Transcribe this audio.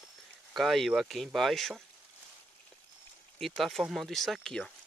Caiu aqui embaixo e tá formando isso aqui, ó.